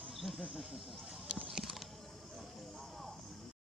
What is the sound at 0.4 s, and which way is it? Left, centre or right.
Speech, centre.